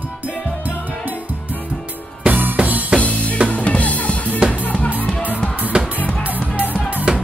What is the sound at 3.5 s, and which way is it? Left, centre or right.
Drum, left.